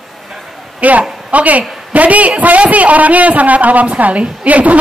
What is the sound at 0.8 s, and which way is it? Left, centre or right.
Speech, right.